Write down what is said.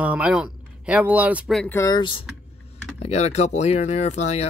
I don't have a lot of sprint cars. I got a couple here and there. I finally got